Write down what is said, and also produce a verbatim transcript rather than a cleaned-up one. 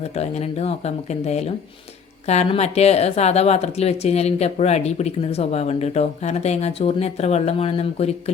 കേട്ടോ. എങ്ങനെയുണ്ട് നോക്കാം നമുക്ക് എന്തായാലും. കാരണം മറ്റേ സാധാ പാത്രത്തിൽ വെച്ച് കഴിഞ്ഞാൽ എനിക്ക് എപ്പോഴും അടി പിടിക്കുന്നൊരു സ്വഭാവമുണ്ട് കേട്ടോ. കാരണം തേങ്ങാച്ചോറിന് എത്ര വെള്ളം വേണമെന്ന് നമുക്കൊരിക്കലും.